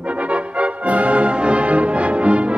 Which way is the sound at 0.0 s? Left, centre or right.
Right.